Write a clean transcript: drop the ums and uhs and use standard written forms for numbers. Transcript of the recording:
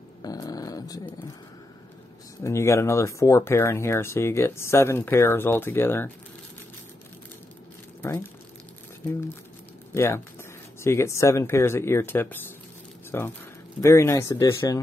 Then you got another 4 pair in here, so you get 7 pairs altogether. Right? 2. Yeah. So you get 7 pairs of ear tips. So, very nice addition.